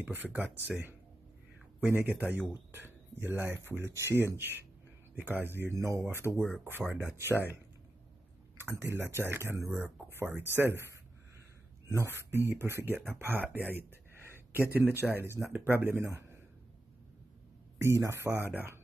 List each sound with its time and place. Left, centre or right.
0.0 s speech: right
2.0 s speech: right
2.7 s speech: right
5.7 s speech: right
6.3 s speech: centre
7.2 s speech: right
8.5 s speech: right
9.7 s speech: right
11.9 s a man's voice: right
17.7 s speech: right